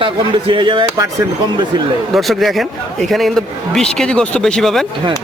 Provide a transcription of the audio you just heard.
কম বেশি হয়ে যাবে, পার্সেন্ট কম বেশি লাগে। দর্শক দেখেন, এখানে কিন্তু 20 কেজি গোস্ত বেশি পাবেন। হ্যাঁ।